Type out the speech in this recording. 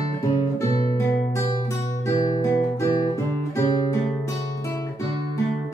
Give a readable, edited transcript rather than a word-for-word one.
(no speech)